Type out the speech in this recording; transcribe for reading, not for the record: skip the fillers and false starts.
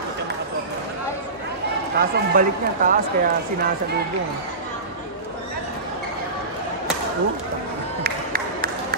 Kaso ang balik niya taas kaya sinasalubong. Oh.